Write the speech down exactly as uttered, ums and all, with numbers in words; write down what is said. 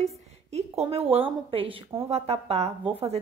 E como eu amo peixe com vatapá, vou fazer